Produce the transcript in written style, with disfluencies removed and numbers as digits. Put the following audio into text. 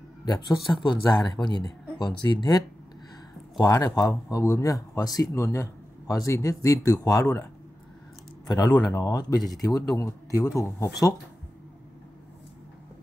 Đẹp xuất sắc luôn, da này bác nhìn này, còn zin hết. Khóa này, khóa bướm nhá, khóa xịn luôn nhá, khóa zin hết, zin từ khóa luôn ạ. Phải nói luôn là nó bây giờ chỉ thiếu cái thùng hộp xốp.